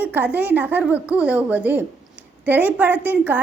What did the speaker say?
கதை நகர்வுக்கு உதவுவது. திரைப்படத்தின்.